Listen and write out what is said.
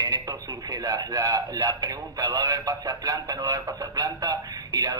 En esto surge la pregunta, ¿va a haber pase a planta, no va a haber pase a planta? Y la